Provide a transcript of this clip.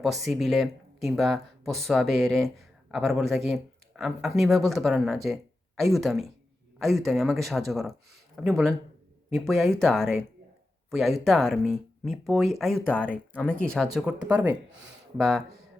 Possibile কিংবা posso avere। আবার বলে থাকি, আপনি এভাবে বলতে পারেন না যে aiutami, aiutami, আমাকে সাহায্য করো। আপনি বলেন mi puoi aiutare, puoi aiutarmi, mi puoi aiutare, আমাকে কি সাহায্য করতে পারবে? বা।